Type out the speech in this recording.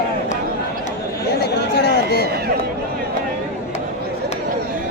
ఏంటి ఇక్కడ?